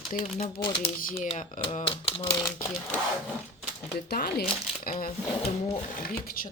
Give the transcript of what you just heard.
В наборі є маленькі деталі, тому вік.